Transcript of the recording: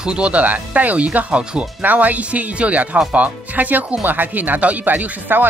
出多的来。但有一个好处，拿完一新一旧两套房，拆迁户们还可以拿到163万。